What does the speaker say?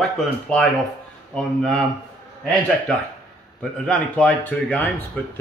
Blackburn played off on Anzac Day, but it only played 2 games, but.